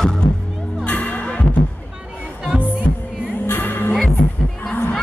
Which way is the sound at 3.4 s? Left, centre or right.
Left.